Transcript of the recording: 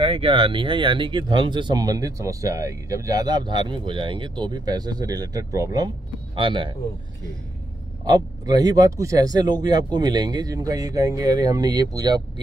क्या आनी है, यानी कि धन से संबंधित समस्या आएगी। जब ज्यादा आप धार्मिक हो जाएंगे तो भी पैसे से रिलेटेड प्रॉब्लम आना है। ओके। अब रही बात, कुछ ऐसे लोग भी आपको मिलेंगे जिनका ये कहेंगे अरे हमने ये पूजा।